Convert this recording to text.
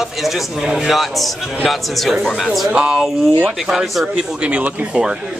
Is just nuts, nuts in sealed formats. What cards are people going to be looking for?